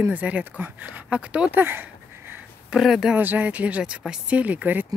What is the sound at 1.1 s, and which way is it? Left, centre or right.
Speech, centre.